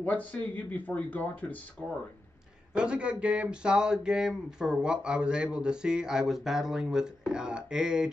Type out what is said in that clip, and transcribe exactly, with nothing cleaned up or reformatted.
What say you before you go into the scoring? It was a good game, solid game for what I was able to see. I was battling with uh, A H.